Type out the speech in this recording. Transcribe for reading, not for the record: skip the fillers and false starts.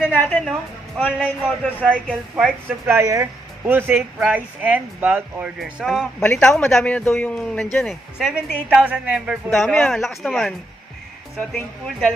Na natin, no? Online motorcycle parts supplier, wholesale price and bulk order. So, Balita ko madami na daw yung nandyan eh. 78,000 member po ito. Dami ah, lakas naman. So, thankful dahil